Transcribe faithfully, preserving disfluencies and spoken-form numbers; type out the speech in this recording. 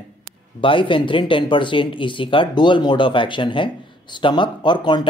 बाईफेंथ्रिन ten percent ई सी का dual mode of action है, stomach और कॉन्ट्रैक्ट।